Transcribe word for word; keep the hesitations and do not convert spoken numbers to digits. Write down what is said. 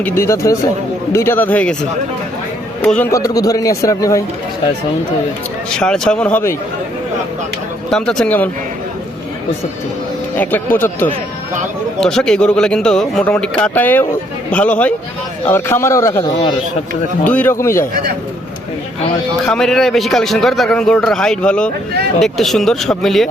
কি দুই দাঁত হয়েছে? দুইটা দাঁত হয়ে গেছে। ওজন কতটুকু ধরে নিয়ে আসছেন আপনি ভাই? সাড়ে ছ মণ হবে। সাড়ে ছয় মণ হবেই। দাম চাচ্ছেন কেমন? পঁচাত্তর। এক লাখ পঁচাত্তর। দর্শক, এই গরুগুলো কিন্তু মোটামুটি কাটায়ও ভালো হয়, আবার খামারেও রাখা যায়, আমার সবচেয়ে দুই রকমই যায়। খামারেরাই বেশি কালেকশন করে, তার কারণ গরুটার হাইট ভালো, দেখতে সুন্দর, সব মিলিয়ে।